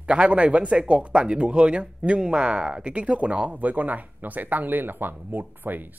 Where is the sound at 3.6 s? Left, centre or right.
Right.